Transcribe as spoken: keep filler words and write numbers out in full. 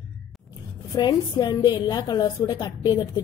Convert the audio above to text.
Friends, ഞാൻ എന്റെ എല്ലാ കളേഴ്സും കൂടെ കട്ട് ചെയ്തെടുത്തിട്ടുണ്ട്.